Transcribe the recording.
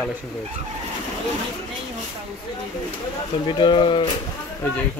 Collection করেছি। তো video এই যে।